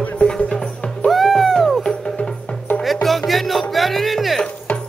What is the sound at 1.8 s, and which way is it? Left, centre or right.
Music, centre.